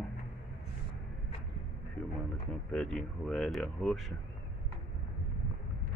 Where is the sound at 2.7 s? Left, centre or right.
Centre.